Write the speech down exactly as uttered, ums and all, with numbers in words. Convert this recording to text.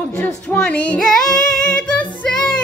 Just twenty-eight, the same.